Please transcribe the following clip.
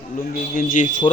লুঙ্গি গেঞ্জি।